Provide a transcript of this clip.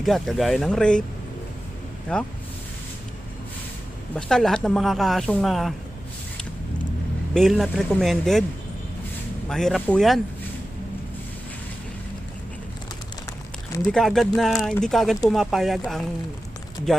Kagaya ng rape. No? Basta lahat ng mga kasong bail not recommended. Mahirap po yan. Hindi ka agad pumapayag ang judge.